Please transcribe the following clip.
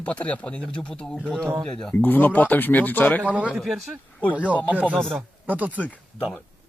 Bateria, panie, nie będzie upodobnienia. Gówno potem śmierdzi Czarek? Panowie, Ty pierwszy? Jo, Uj, mam pierwszy. pomysł. Dobra. No to cyk. Dawaj.